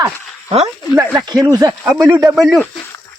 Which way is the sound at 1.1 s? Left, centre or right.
Right.